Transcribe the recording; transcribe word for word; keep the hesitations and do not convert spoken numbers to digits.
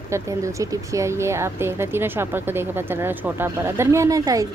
करते हैं दूसरी टिप शेयर। ये आप देख रहे हैं, तीनों शॉपर को देख पता चल रहा है छोटा बड़ा दरमियाना साइज़।